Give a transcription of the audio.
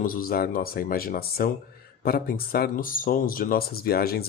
Usar nossa imaginação para pensar nos sons de nossas viagens.